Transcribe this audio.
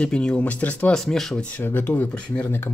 Степенью мастерства смешивать готовые парфюмерные